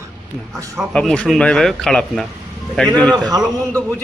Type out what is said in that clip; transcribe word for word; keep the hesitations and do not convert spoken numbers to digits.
আর সব সব মুসলমান ভাই ভাই খারাপ না, একদমই তাই। এনারা ভালো মন্দ বুঝে।